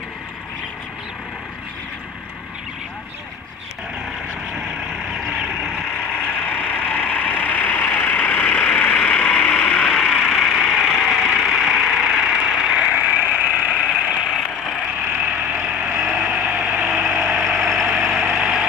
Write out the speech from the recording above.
(no speech)